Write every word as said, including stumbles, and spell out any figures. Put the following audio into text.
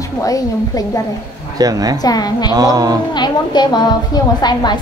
ឈ្មោះអីខ្ញុំភ្លេចបាត់ហើយ ចឹងហ៎? ចាថ្ងៃមុនថ្ងៃមុនគេមកភ្ញៀវមកសែនបាយ។